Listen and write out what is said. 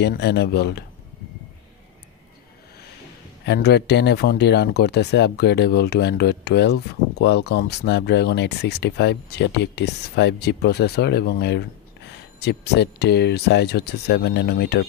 Enabled. Android 10-এ ফোনটি run করতেছে, upgradable to Android 12। Qualcomm Snapdragon 865, যেটি একটি 5G processor এবং এর চিপসেটটির সাইজ হচ্ছে 7 ন্যানোমিটার।